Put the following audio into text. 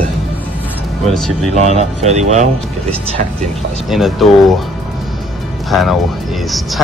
Relatively line up fairly well. Get this tacked in place. Inner door panel is tacked.